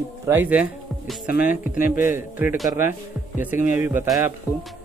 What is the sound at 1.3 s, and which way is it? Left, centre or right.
Speech, left.